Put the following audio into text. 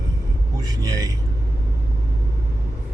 Później.